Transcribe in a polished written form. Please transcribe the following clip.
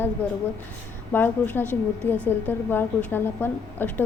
त्याचबरोबर बाळकृष्णाची मूर्ती असेल तर बाळकृष्णाला पण अष्ट.